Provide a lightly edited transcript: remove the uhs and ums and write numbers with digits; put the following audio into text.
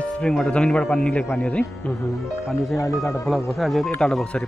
स्प्रिङबाट जमिनबाट पानी निक्लेको पानी हो चाहिँ। पानी चाहिँ अहिले यताबाट ब्लक भएको छ, अहिले यताबाट बग्छ अरे।